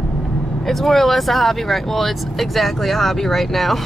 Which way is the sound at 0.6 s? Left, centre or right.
Centre.